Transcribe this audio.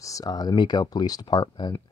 The Miko Police Department.